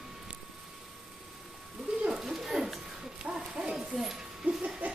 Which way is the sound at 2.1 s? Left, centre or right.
Centre.